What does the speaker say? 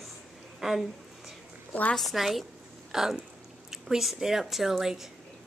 And last night, we stayed up till like